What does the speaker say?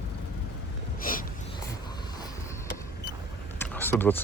120.